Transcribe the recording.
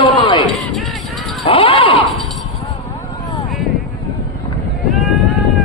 ఉన్నాయి. ఆ!